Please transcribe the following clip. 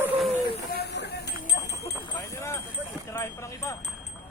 Kaya nyo na. Tirahin pa ng iba.